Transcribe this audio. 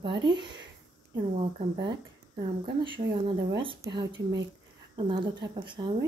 Everybody, and welcome back. I'm gonna show you another recipe how to make another type of sandwich.